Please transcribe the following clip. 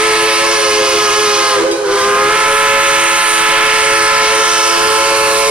(no speech)